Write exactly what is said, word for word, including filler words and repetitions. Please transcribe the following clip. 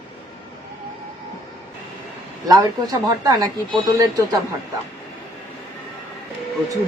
লাউয়ের খোসা ভর্তা নাকি পটলের চোচা ভর্তা? প্রচুর।